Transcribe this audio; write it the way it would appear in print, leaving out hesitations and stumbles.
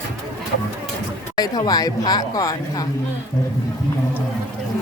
ไปถวายพระก่อนค่ะ